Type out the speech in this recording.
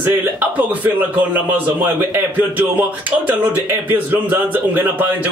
Apho kufika khona lamazwe amoya kwi-app yodumo. Xa udownload i-app yezwi lomzantsi, ungena phaa nje.